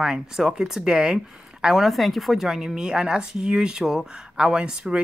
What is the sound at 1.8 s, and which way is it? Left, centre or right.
Speech, centre.